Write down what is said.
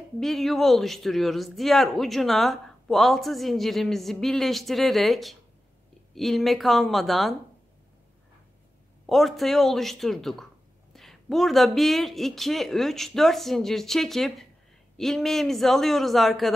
Bir yuva oluşturuyoruz. Diğer ucuna bu 6 zincirimizi birleştirerek ilmek almadan ortaya oluşturduk. Burada 1, 2, 3, 4 zincir çekip ilmeğimizi alıyoruz arkadaşlar.